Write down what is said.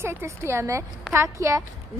Dzisiaj testujemy takie.